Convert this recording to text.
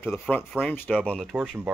To the front frame stub on the torsion bar.